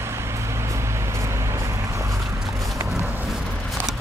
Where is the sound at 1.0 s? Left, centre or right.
Right.